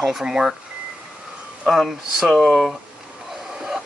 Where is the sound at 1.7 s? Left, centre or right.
Centre.